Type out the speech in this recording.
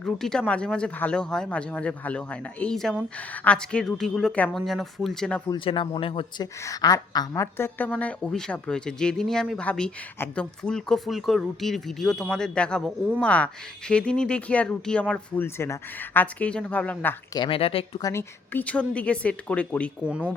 রুটিটা মাঝে মাঝে ভালো হয়, মাঝে মাঝে ভালো হয় না। এই যেমন আজকের রুটিগুলো কেমন যেন ফুলছে না ফুলছে না মনে হচ্ছে। আর আমার তো একটা মানে অভিশাপ রয়েছে, যেদিনই আমি ভাবি একদম ফুলকো ফুলকো রুটির ভিডিও তোমাদের দেখাবো, ও মা, সেদিনই দেখি আর রুটি আমার ফুলছে না। আজকে এই জন্য ভাবলাম না, ক্যামেরাটা একটুখানি পিছন দিকে সেট করে করি, কোনো।